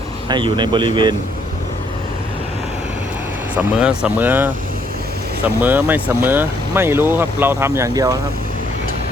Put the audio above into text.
ให้อยู่ในบริเวณ เสมอเสมอ เสมอไม่เสมอไม่รู้ครับเราทำอย่างเดียวครับ